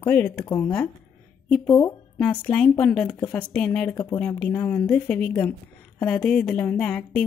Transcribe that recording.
எடுத்துக்கோங்க. இப்போது நான் ஸ்லைம் பண்ணுறதுக்கு ஃபஸ்ட்டு என்ன எடுக்க போகிறேன் அப்படின்னா வந்து ஃபெவிகம். அதாவது இதில் வந்து ஆக்டிவ்